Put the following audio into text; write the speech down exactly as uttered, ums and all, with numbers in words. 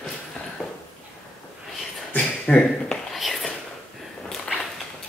Aiuto. Aiuto.